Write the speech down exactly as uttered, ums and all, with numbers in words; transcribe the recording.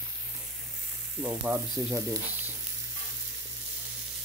Louvado seja Deus.